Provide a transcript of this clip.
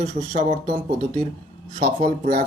শস্যাবর্তন পদ্ধতির সফল প্রয়াস।